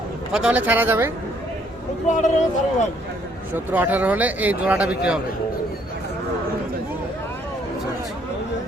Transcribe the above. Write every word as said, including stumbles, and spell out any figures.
কত হলে ছাড়া যাবে? সতেরো আঠারো হলে এই জোড়াটা বিক্রি হবে। আচ্ছা আচ্ছা।